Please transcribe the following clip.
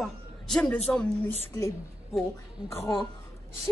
J'aime les hommes musclés, beaux, grands.